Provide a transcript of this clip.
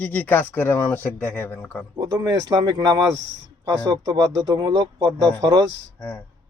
কি কি কাজ করে মানুষের দেখাবেন কোন? প্রথমে ইসলামিক নামাজ পাঁচ ওয়াক্ত বাধ্যতামূলক, পর্দা ফরজ। হ্যাঁ।